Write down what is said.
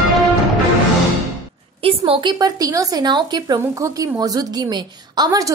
इस मौके पर तीनों सेनाओं के प्रमुखों की मौजूदगी में अमर।